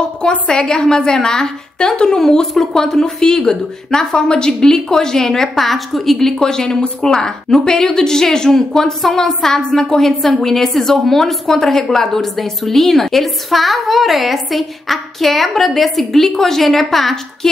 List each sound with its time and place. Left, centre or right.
0.5 s a woman's voice: left
5.6 s a woman's voice: centre
6.2 s a woman's voice: centre